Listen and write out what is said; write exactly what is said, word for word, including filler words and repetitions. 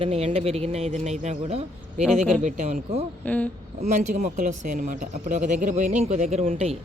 ఏదైనా ఎండ పెరిగినా ఏదైనా అయినా కూడా వేరే దగ్గర పెట్టామనుకో మంచిగా మొక్కలు వస్తాయి అన్నమాట. అప్పుడు ఒక దగ్గర పోయినా ఇంకో దగ్గర ఉంటాయి.